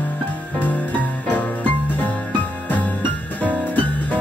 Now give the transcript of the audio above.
(no speech)